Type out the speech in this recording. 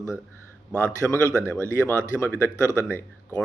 മാധ്യമങ്ങൾ തന്നെ, വലിയ മാധ്യമ വിദഗ്ധർ തന്നെ.